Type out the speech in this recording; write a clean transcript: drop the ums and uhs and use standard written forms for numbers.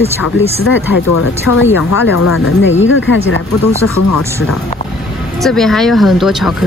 这巧克力实在太多了，挑得眼花缭乱的，哪一个看起来不都是很好吃的？这边还有很多巧克力。